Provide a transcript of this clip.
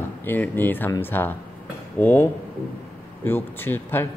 1, 2, 3, 4, 5, 6, 7, 8.